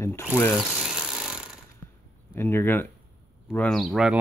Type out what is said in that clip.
And twist, and you're going to run right